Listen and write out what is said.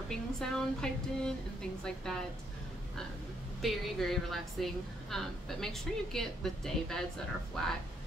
Sound piped in and things like that. Very, very relaxing. But make sure you get the day beds that are flat.